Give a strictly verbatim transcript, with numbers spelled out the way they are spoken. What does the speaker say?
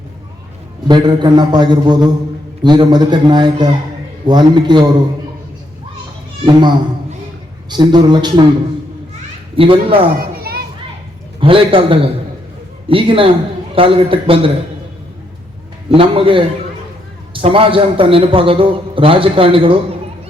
ಬೇಡರ ಕಣ್ಣಪ್ಪ ಆಗಿರ್ಬೋದು, ವೀರ ಮದಕರಿ ನಾಯಕ, ವಾಲ್ಮೀಕಿಯವರು, ನಮ್ಮ ಸಿಂಧೂರು ಲಕ್ಷ್ಮಣರು, ಇವೆಲ್ಲ ಹಳೆ ಕಾಲದಾಗ. ಈಗಿನ ಕಾಲಘಟ್ಟಕ್ಕೆ ಬಂದರೆ ನಮಗೆ ಸಮಾಜ ಅಂತ ನೆನಪಾಗೋದು ರಾಜಕಾರಣಿಗಳು.